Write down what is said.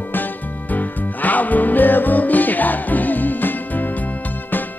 I will never be happy.